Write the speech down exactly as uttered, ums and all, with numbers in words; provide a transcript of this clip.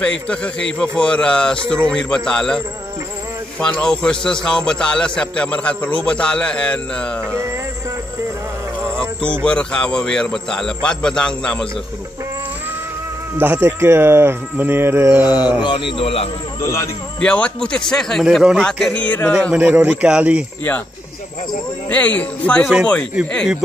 Vijftig gegeven voor uh, stroom hier betalen. Van augustus gaan we betalen, september gaat Peru betalen en uh, oktober gaan we weer betalen. Pat bedankt namens de groep. Dat had ik uh, meneer... Uh, Ronnie Dolang. Dolani. Ja, wat moet ik zeggen? Meneer Ronnie, hier, uh, meneer, meneer Ronnie Kali. Ja. Nee, fijn boy. U, u,